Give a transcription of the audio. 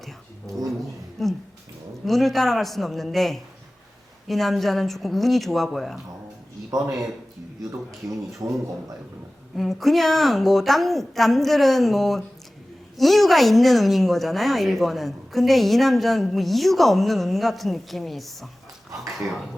운. 운을 따라갈 수는 없는데 이 남자는 조금 운이 좋아 보여요. 이번에 유독 기운이 좋은 건가요, 그러면? 그냥 뭐 남들은 뭐 이유가 있는 운인 거잖아요, 1번은. 근데 이 남자는 뭐 이유가 없는 운 같은 느낌이 있어. 아, 그래요?